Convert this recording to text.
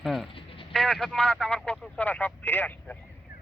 হ্যাঁ। এই ওষুধ মারাতে আমার কচু চারা সব ফিরে আসছে।